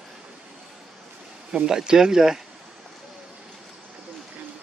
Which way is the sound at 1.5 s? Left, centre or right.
Centre.